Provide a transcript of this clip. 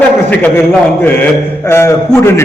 Christie கதையெல்லாம் வந்து.